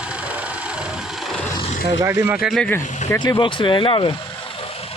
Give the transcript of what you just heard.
ગાડીમાં કેટલી કેટલી બોક્સ રહેલા આવે?